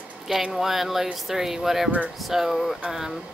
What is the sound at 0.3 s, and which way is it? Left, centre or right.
Speech, centre.